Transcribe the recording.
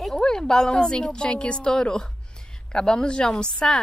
Ui, um balãozinho que tinha aqui estourou. Acabamos de almoçar.